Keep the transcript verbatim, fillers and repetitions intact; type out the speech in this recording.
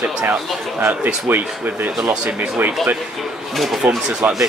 Slipped out uh, this week with the, the loss in midweek, but more performances like this.